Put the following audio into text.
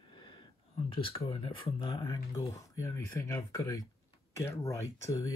I'm just going it from that angle. The only thing I've got to get right are the